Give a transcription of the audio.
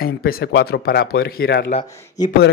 en PS4 para poder girarla y poder